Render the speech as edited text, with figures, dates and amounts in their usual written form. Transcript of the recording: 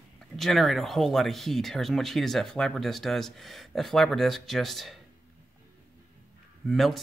generate a whole lot of heat, or as much heat as that flapper disc does. That flapper disc just melts.